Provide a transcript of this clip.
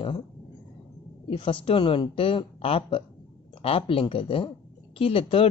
இது ஃபஸ்ட்டு ஒன்று வந்துட்டு ஆப் லிங்க். அது கீழே தேர்ட்.